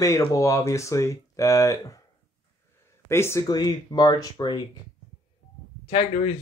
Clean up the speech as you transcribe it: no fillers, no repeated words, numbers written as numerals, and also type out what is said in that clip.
Debatable, obviously, that basically March break technically.